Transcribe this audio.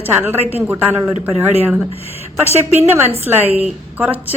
Channel rating കൂട്ടാനുള്ള ഒരു പരിപാടിയാണെന്ന്. പക്ഷേ പിന്നെ മനസ്സിലായി കുറച്ച്.